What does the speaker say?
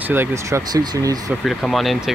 If you like this truck suits your needs, feel free to come on in, take